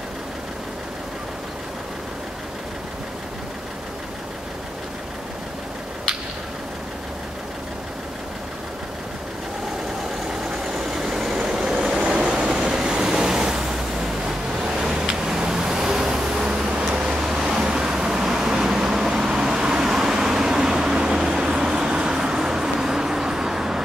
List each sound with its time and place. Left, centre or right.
10.5 s vehicle: centre